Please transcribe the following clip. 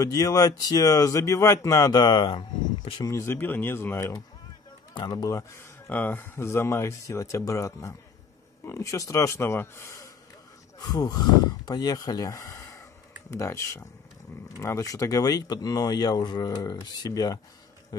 Делать? Забивать надо. Почему не забила, не знаю. Надо было замах сделать обратно. Ну, ничего страшного. Фух, поехали дальше. Надо что-то говорить, но я уже себя.